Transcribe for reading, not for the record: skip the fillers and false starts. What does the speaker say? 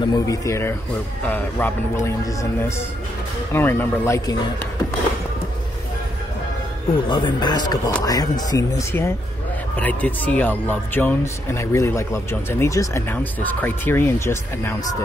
The movie theater where Robin Williams is in this. I don't remember liking it. Ooh, Love and Basketball. I haven't seen this yet, but I did see Love Jones, and I really like Love Jones. And they just announced this. Criterion just announced.